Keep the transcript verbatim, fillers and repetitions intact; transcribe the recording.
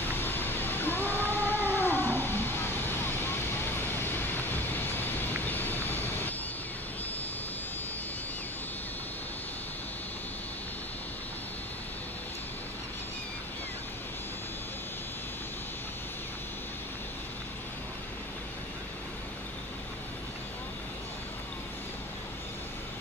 (no speech)